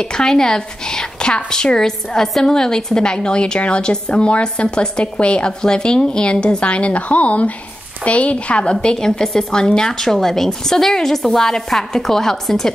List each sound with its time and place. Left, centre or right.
0.0 s a woman's voice: centre
8.7 s a woman's voice: centre